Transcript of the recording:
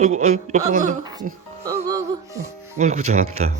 아이고, 아이고, 옆으로 간다. 아이고, 아이고. 아이고, 잘한다.